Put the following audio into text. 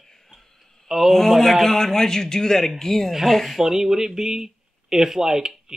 Oh my God, why'd you do that again? How funny would it be if, like,